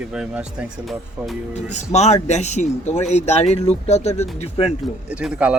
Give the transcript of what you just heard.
You very much. Thanks a lot for your smart, dashing. তোমার এই দাড়ির লুকটাও তো একটা ডিফারেন্ট লুক। এটা কিন্তু কালার।